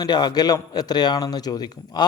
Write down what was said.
അകലം എത്രയാണെന്ന് ചോദിക്കും. ആ.